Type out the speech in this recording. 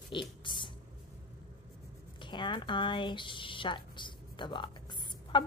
8. Can I shut the box?